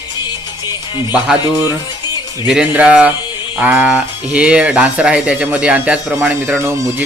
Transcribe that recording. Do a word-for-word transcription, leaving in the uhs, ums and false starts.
बहादूर, वीरेंद्र आ, हे डान्सर आहे त्याच्यामध्ये. आणि त्याचप्रमाणे मित्रांनो, म्युझिक.